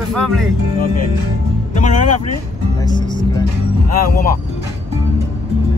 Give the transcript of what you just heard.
Family. Okay. နမနာ free? Like subscribe. အာငိုမ။